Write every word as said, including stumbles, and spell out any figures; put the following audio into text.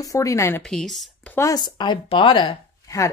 forty-nine a piece. Plus, Ibotta had